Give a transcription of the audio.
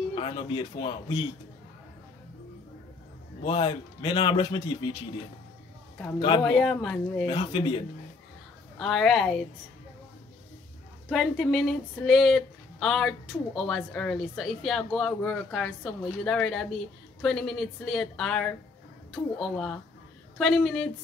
Or no bathe for 1 week. Boy, me nah brush my teeth for 3 days. God Come know no. yeah, man. Me have to bathe. All right. 20 minutes late or 2 hours early. So if you go to work or somewhere, you'd rather be 20 minutes late or 2 hour. 20 minutes.